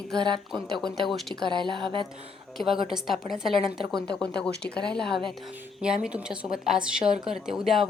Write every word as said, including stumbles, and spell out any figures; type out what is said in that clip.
घरात कोणत्या कोणत्या गोष्टी करायला हव्यात किंवा घटस्थापना झाल्यानंतर कोणत्या कोणत्या गोष्टी करायला हव्यात या मी तुमच्यासोबत आज शेअर करते. उद्या.